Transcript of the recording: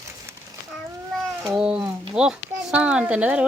ഓമ്പോ സാധനത്തിന്റെ വില.